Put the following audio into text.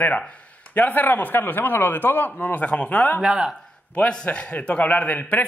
Y ahora cerramos, Carlos. Ya hemos hablado de todo, no nos dejamos nada. Nada. Pues toca hablar del precio.